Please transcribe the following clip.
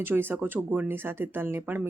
જોઈ શકો છો, ગોળની સાથે તલને પણ.